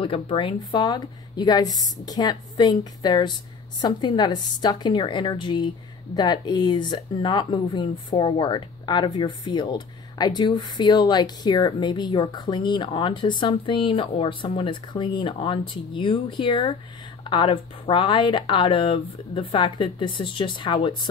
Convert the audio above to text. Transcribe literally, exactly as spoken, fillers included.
Like a brain fog. You guys can't think. There's something that is stuck in your energy that is not moving forward out of your field. I do feel like here maybe you're clinging on to something, or someone is clinging on to you here out of pride, out of the fact that this is just how it's